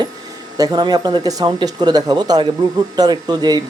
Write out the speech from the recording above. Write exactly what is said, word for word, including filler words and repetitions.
তো এখন আমি আপনাদেরকে সাউন্ড টেস্ট করে দেখাবো। তার আগে ব্লুটুথটার একটু যেই।